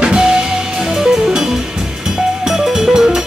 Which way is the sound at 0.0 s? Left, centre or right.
Centre.